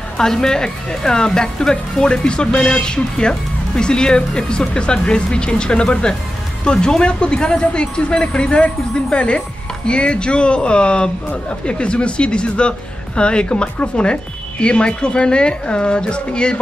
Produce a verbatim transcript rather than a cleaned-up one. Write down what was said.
आज मैं back to back four episode मैंने आज शूट किया, तो इसीलिए एपिसोड के साथ ड्रेस भी चेंज करना पड़ता है। तो जो मैं आपको दिखाना चाहता हूँ, एक चीज़ मैंने ख़रीदा है कुछ दिन पहले, ये जो you can see this is the एक माइक्रोफोन है। ये माइक्रोफोन है, जैसे ये।